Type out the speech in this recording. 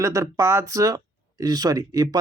तर 5, सॉरी.